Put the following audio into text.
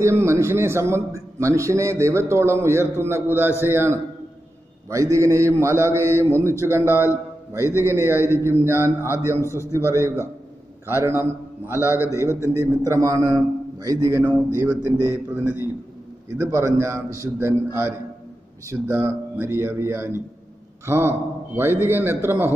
മനുഷ്യനെ ദൈവത്തോളം ഉയർത്തുന്ന കൂദാശയാണ്. വൈദികനെയും മാലാഖയെയും ഒന്നിച്ചു കണ്ടാൽ വൈദികനെയായിരിക്കും ഞാൻ ആദ്യം സ്വസ്തി പറയുക. കാരണം മാലാഖ ദൈവത്തിന്റെ മിത്രമാണ്, വൈദികനോ ദൈവത്തിന്റെ പ്രതിനിധിയും. ഇത് പറഞ്ഞ വിശുദ്ധൻ ആര്? വിശുദ്ധ മരിയ വിയാനി. ഹാ, വൈദികൻ എത്ര